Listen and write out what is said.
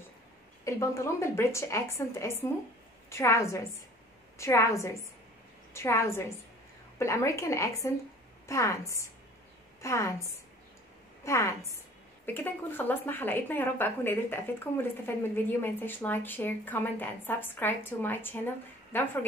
البنطلون بال British accent اسمه trousers، trousers، trousers. بال American accent pants، pants، pants. بكده نكون خلصنا حلقتنا. يا رب أكون قدرت افيدكم، واللي استفاد من الفيديو ما ينساش like، share، comment and subscribe to my channel. Don't forget.